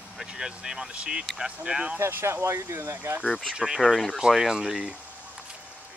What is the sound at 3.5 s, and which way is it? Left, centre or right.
Speech, centre.